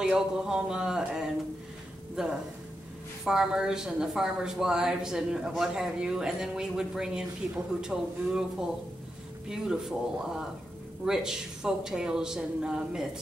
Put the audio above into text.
Oklahoma and the farmers and the farmers' wives and what have you. And then we would bring in people who told beautiful, beautiful, rich folk tales and myths.